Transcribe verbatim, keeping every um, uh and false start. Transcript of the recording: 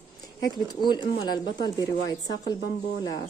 هيك بتقول أمه للبطل برواية ساق البامبو.